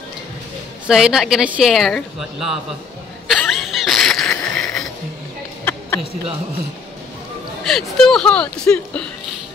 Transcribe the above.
So you're not gonna share? It's like lava. Tasty lava. It's too hot.